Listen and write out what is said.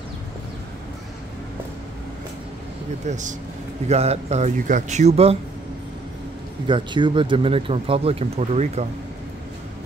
Look at this. You got Cuba. You got Cuba, Dominican Republic, and Puerto Rico.